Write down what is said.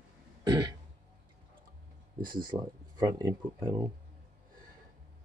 This is like the front input panel.